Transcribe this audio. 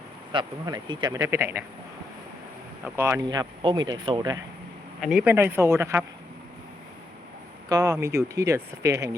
สำหรับเพื่อนๆคนไหนที่จะไม่ได้ไปไหนนะ แล้วก็อันนี้ครับ โอ้มีไดโซด้วย อันนี้เป็นไดโซนะครับ ก็มีอยู่ที่เดอะสเฟียร์แห่งนี้